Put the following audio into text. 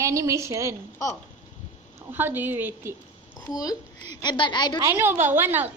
Animation. Oh. How do you rate it? Cool. But I don't. I know, but 1 out.